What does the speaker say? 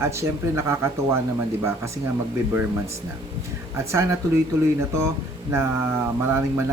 At syempre nakakatuwa naman, 'di ba? Kasi nga magbe-ber months na. At sana tuloy-tuloy na to na maraming.